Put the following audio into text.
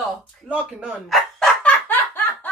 Luck náà ni.